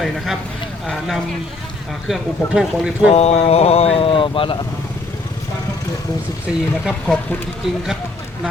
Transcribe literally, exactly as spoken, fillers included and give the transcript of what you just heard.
นะครับอ่านำอ่าเครื่องอุปโภคบริโภคมามอบให้ มาละ บ้านพระเกิดหมู่สิบสี่นะครับ ขอบคุณจริงๆครับ